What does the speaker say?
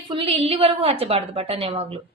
Full ಇಲ್ಲಿವರೆಗೂ ಹಚ್ಚಬಾರ್ದು button ಯಾವಾಗ್ಲೂ.